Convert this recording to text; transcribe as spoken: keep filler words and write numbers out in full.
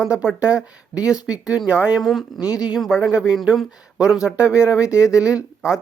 சம்பந்தப்பட்ட டிஎஸ்பிக்கு நியாயமும் நீதியும் வழங்க வேண்டும். வரும் சட்டப்பேரவை தேர்தலில்.